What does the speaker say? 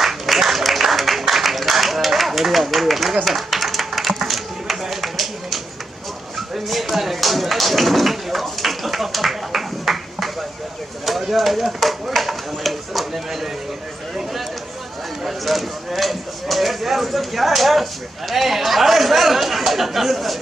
बढ़िया बढ़िया। आजा आजा। क्या यार? अरे सर।